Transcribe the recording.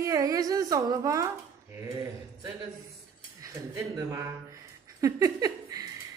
越来越顺手了吧？哎，这个肯定的嘛。